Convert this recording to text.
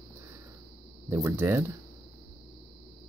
They were dead.